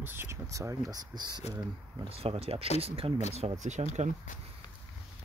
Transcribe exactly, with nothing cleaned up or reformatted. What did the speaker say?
Muss ich euch mal zeigen, das ist, ähm, wie man das Fahrrad hier abschließen kann, wie man das Fahrrad sichern kann.